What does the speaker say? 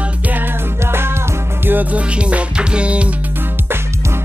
You're the king of the game.